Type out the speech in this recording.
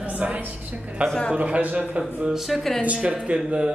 عايشك، شكرا. تحب تقولوا حاجة؟ تحب؟ شكرا. تشكرت كان.